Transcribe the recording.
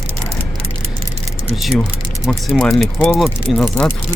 Включив максимальний холод і назад.